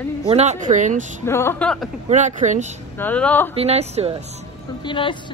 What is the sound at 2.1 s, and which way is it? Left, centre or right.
Speech, right.